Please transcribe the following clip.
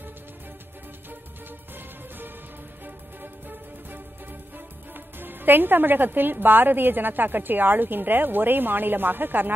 தென் தமிழகத்தில் பாரதிய ஜனதா கட்சி ஆளுகின்ற ஒரே மாநிலமாக கர்நாடகா.